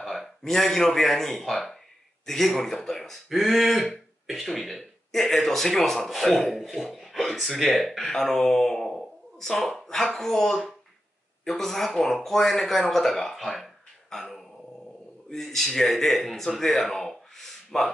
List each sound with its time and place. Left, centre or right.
0.0 s speech: centre